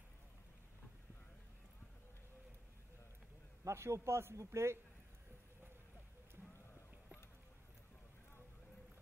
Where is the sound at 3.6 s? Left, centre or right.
Right.